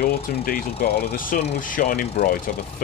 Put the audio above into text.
Autumn Diesel Gala, the sun was shining bright on the